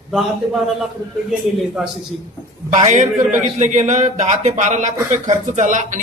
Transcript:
10 ते 12 लाख रुपये गेलेले आहेत असेच. बाहेर जर बघितलं गेलं, 10 ते 12 लाख रुपये खर्च झाला आणि.